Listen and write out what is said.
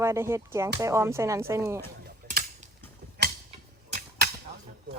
ไว้ได้เฮ็ดแกงใส่ออมใส่นั่นใส่นี่